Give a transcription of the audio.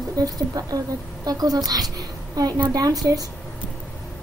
That goes outside. Alright, now downstairs.